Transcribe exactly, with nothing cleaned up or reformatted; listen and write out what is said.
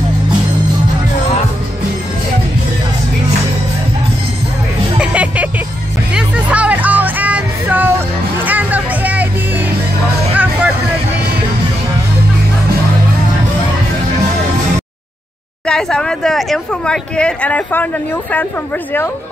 This is how it all ends. So the end of the A I D, unfortunately. Guys, I'm at the info market and I found a new fan from Brazil.